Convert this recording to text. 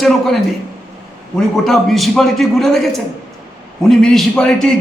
ওখানে নেই। উনি গোটা মিউনিসিপ্যালিটি ঘুরে দেখেছেন? উনি মিউনিসিপ্যালিটি।